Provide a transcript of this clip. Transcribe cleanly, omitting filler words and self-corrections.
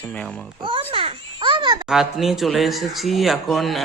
ম্যাও ম্যাও করছে। ভাত নিয়ে চলে এসেছি এখন।